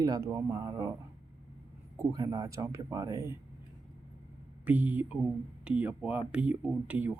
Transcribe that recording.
လာတော့မှာတော့ကိုယ်ခန္ဓာအကြောင်းဖြစ်ပါတယ်။ BOD အပေါ်က BODY။